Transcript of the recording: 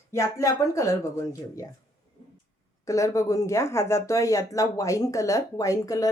यातले आपण कलर बघून घेऊया. कलर बघून घ्या. हा जातोय यातला wine colour. Wine colour.